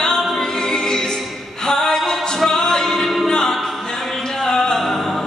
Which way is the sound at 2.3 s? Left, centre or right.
Centre.